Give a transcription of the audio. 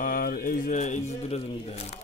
আর এই যে দুটো জিনিস দেখেন।